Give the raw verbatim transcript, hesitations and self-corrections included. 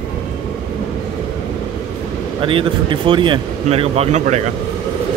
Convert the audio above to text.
अरे ये तो फिफ्टी फोर ही है, मेरे को भागना पड़ेगा।